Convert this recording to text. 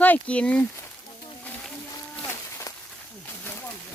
เคยกิน